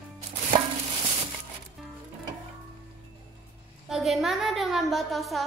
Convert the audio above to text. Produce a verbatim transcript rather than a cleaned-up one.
Bagaimana dengan botol